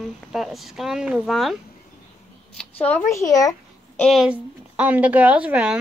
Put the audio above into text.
But let's just gonna move on. So over here is the girls' room.